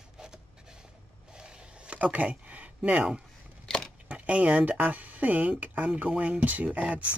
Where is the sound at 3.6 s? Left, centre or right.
Centre.